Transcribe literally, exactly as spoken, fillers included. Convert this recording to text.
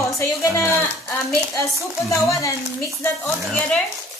So you're gonna uh, make a soup on that one and mix that all together.